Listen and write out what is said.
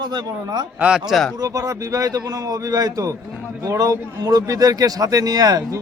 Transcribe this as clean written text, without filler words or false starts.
বড় না। আচ্ছা। পুরো পাড়ার বিবাহিত বনাম অবিবাহিত বড় মুরব্বীদেরকে সাথে নিয়ে।